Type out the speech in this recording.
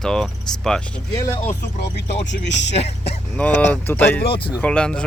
To spaść. Wiele osób robi to oczywiście No tutaj odwrotnie. Holendrzy.